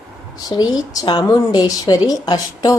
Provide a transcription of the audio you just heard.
Shri Chamundeshwari.